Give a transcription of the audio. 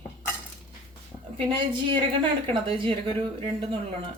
പിന്നെ ജീരകമാണ് എടുക്കണത്. ജീരകം ഒരു 2 നുള്ളാണ്.